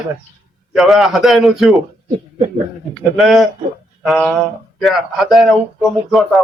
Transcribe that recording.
કે હવે આ હદાયનું થયું એટલે કે હદાયના ઉપપ્રમુખ છો.